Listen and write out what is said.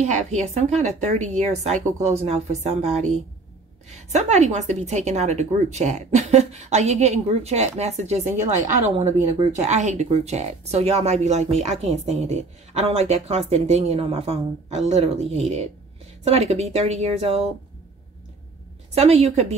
Have here some kind of 30-year cycle closing out for somebody. Somebody wants to be taken out of the group chat. Like you're getting group chat messages and you're like, I don't want to be in a group chat. I hate the group chat. So y'all might be like me. I can't stand it. I don't like that constant dinging on my phone. I literally hate it. Somebody could be 30 years old. Some of you could be